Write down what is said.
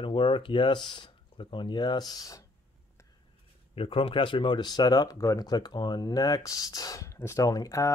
Work, yes. Click on yes. Your Chromecast remote is set up. Go ahead and click on next. Installing app.